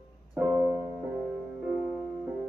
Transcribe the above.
(no speech)